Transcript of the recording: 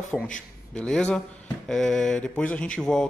Fonte, beleza? Depois a gente volta.